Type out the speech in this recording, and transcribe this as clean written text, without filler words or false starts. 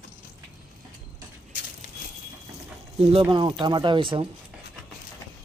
ఇందులో మనం టమాటా వేసాం.